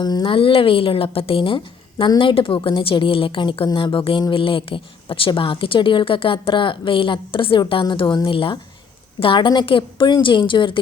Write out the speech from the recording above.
നല്ല വെയിലുള്ളപ്പോഴത്തേന് നന്നായിട്ട് പൂക്കുന്ന ചെടിയല്ലേ കണിക്കൊന്ന, ബൊഗൈൻവില്ലയൊക്കെ. പക്ഷേ ബാക്കി ചെടികൾക്കൊക്കെ അത്ര വെയിൽ അത്ര സ്യൂട്ടാന്ന് തോന്നുന്നില്ല. ഗാർഡനൊക്കെ എപ്പോഴും ചേഞ്ച് വരുത്തി.